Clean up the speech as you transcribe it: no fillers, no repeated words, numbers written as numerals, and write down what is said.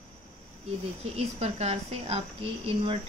ये देखिए इस प्रकार से आपकी इन्वर्टेड।